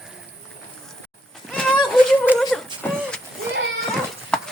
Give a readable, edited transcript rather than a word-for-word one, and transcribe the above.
Я хочу вернутися.